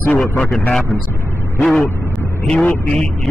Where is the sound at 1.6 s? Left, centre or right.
Centre.